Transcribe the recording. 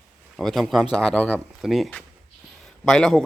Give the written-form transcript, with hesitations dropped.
เอาไปทำความสะอาดเอาครับ ตัวนี้ ใบละ